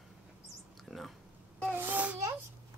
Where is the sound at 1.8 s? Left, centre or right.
Right.